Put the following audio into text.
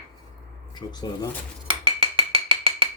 Çok sağlam.